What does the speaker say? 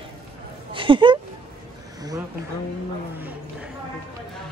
Voy a comprar una.